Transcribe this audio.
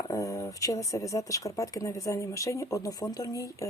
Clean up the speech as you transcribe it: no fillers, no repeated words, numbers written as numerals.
Вчилася в'язати шкарпетки на в'язальній машині однофонтурній.